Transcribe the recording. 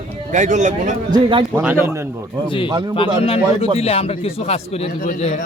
গাইডর লাগবো না? জি, গাইড। পানি উন্নয়ন বোর্ড। জি, পানি উন্নয়ন বোর্ড দিলে আমরা কিছু কাজ করে দিব যে।